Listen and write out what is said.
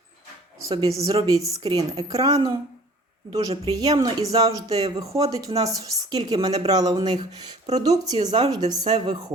Собі зробіть скрін екрану. Дуже приємно і завжди виходить. У нас, скільки ми не брала у них продукцію, завжди все виходить.